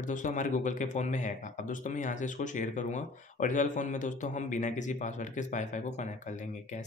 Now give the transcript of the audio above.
दोस्तों हमारे गूगल के फ़ोन में हैगा। अब दोस्तों मैं यहाँ से इसको शेयर करूँगा और इस वाले फ़ोन में दोस्तों हम बिना किसी पासवर्ड के इस वाईफाई को कनेक्ट कर लेंगे। कैसे?